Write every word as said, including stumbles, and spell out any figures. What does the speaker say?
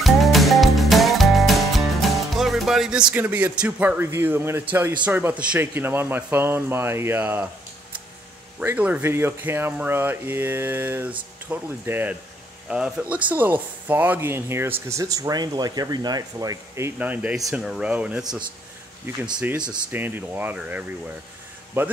Hello everybody, this is gonna be a two-part review. I'm gonna tell you, sorry about the shaking, I'm on my phone. My uh, regular video camera is totally dead. Uh, if it looks a little foggy in here, it's 'cause it's rained like every night for like eight, nine days in a row, and it's just, you can see it's just standing water everywhere. But